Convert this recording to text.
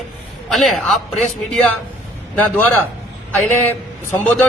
અને આ પ્રેસ મીડિયાના દ્વારા એને સંબોધન.